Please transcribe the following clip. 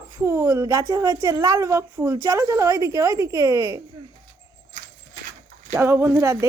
ফুল গাছে হয়েছে লাল বক ফুল। চলো চলো ওইদিকে ওইদিকে চলো বন্ধুরা।